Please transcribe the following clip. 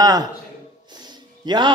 Ja.